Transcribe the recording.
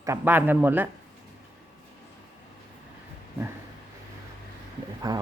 กลับบ้านกันหมดแล้ว นะ เดี๋ยวพา